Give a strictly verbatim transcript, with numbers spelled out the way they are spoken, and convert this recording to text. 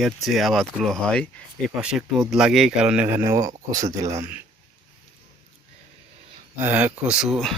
যে আবাদগুলো হয়, এই পাশে একটু রোদ লাগে, এই কারণে এখানেও কচু দিলাম। কচু।